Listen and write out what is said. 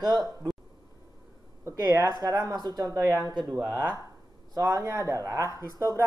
Kedua. Oke ya, sekarang masuk contoh yang kedua. Soalnya adalah histogram.